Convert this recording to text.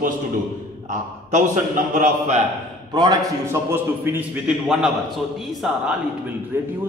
Supposed to do 1,000 number of products you supposed to finish within 1 hour. So these are all, it will reduce.